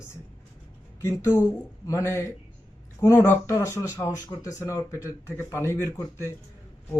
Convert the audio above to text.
কিন্তু মানে কোনো ডক্টর আসলে সাহস করতেছে না ওর পেটের থেকে পানি বের করতে। ও।